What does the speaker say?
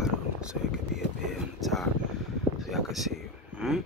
So it could be up here on the top so y'all can see. Alright?